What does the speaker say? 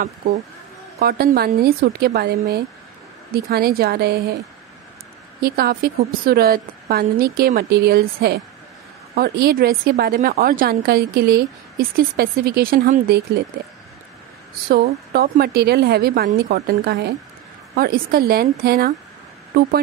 आपको कॉटन बांधनी सूट के बारे में दिखाने जा रहे हैं। ये काफ़ी खूबसूरत बांधनी के मटेरियल्स है और ये ड्रेस के बारे में और जानकारी के लिए इसकी स्पेसिफिकेशन हम देख लेते हैं। So top material heavy bandhani cotton का है और इसका लेंथ है ना 2.